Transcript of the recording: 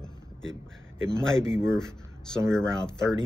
It might be worth somewhere around 30.